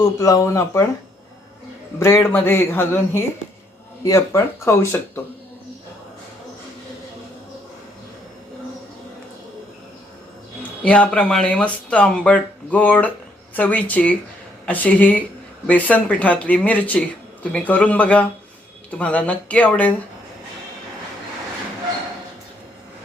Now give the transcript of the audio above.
तूप लावून आपण ब्रेडमध्ये घालून ही आपण खाऊ शकतो. याप्रमाणे मस्त आंबट गोड चवीची अशी ही बेसन पिठातली मिरची तुम्ही करून बघा, तुम्हाला नक्की आवडेल.